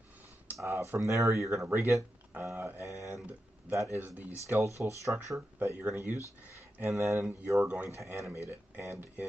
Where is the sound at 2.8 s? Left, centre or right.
Right.